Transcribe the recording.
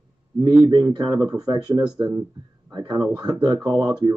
Me being kind of a perfectionist, and I kind of want the call out to be